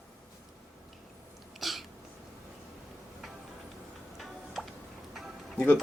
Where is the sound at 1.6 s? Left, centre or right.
Centre.